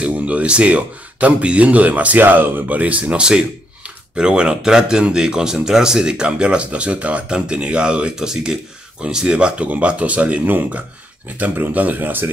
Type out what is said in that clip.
Segundo deseo. Están pidiendo demasiado, me parece, no sé. Pero bueno, traten de concentrarse, de cambiar la situación. Está bastante negado esto, así que coincide basto con basto, sale nunca. Me están preguntando si van a hacer